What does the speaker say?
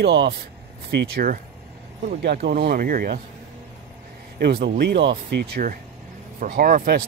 Lead-off feature. What do we got going on over here, guys? It was the lead-off feature for HorrorFest